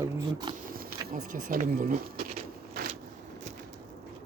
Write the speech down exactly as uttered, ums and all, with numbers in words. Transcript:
Uzun. Az keselim bunu.